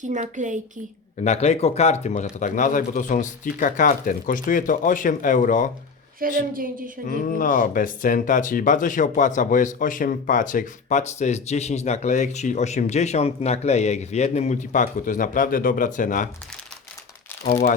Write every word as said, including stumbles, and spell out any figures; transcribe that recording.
Naklejki. Naklejko karty, można to tak nazwać, bo to są sticka Karten. Kosztuje to osiem euro. siedem dziewięćdziesiąt dziewięć. No, bez centa, czyli bardzo się opłaca, bo jest osiem paczek, w paczce jest dziesięć naklejek, czyli osiemdziesiąt naklejek w jednym multipaku. To jest naprawdę dobra cena. O właśnie.